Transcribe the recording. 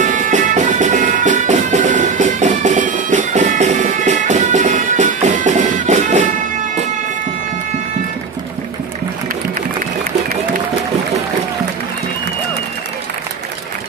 (no speech)